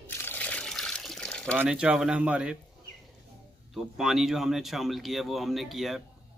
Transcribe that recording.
पुराने चावल हैं हमारे, तो पानी जो हमने शामिल किया है वो हमने किया है।